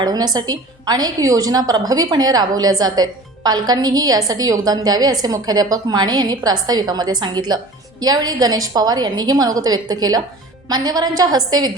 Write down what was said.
वाढवण्यासाठी अनेक योजना प्रभावीपणे राबवल्या जात आहेत. पालकांनीही यासाठी योगदान द्यावे, असे मुख्याध्यापक माने यांनी प्रास्ताविकामध्ये सांगितलं. यावेळी गणेश पवार यांनीही मनोगत व्यक्त केलं. मान्यवरांच्या हस्ते.